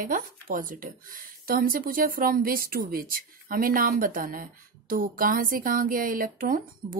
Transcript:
Positive. तो हमसे पूछा from which to which, हमें नाम बताना है। तो कहाँ से कहाँ गया इलेक्ट्रॉन?